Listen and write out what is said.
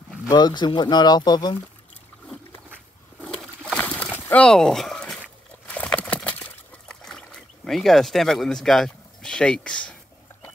bugs and whatnot off of them. Oh! Man, you got to stand back when this guy shakes.